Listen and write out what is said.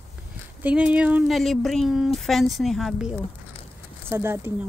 Tingnan niyo yung nalibreng fence ni Hubby, oh. Sa dati niyang